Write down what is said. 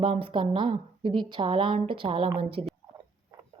Balms కన్నా ఇది చాలా అంటే చాలా మంచిది.